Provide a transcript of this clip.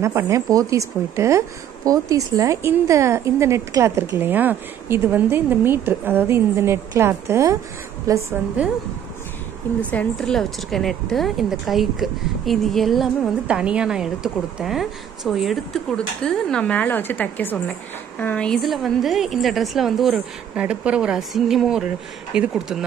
என்ன பண்ணேன், போத்தீஸ் போயிட்டு போத்தீஸில் இந்த நெட் கிளாத் இருக்கு இல்லையா, இது வந்து இந்த மீட்ரு, அதாவது இந்த net cloth plus வந்து இந்த சென்டரில் வச்சுருக்க நெட்டு, இந்த கைக்கு, இது எல்லாமே வந்து தனியாக நான் எடுத்து கொடுத்தேன். ஸோ எடுத்து கொடுத்து நான் மேலே வச்சு தைக்க சொன்னேன். இதில் வந்து இந்த ட்ரெஸ்ஸில் வந்து ஒரு நடுப்புற ஒரு அசிங்கமாக ஒரு இது கொடுத்துருந்தாங்க.